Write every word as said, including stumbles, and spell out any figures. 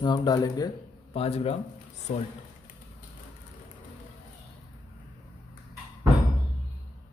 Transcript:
हम डालेंगे पाँच ग्राम सॉल्ट।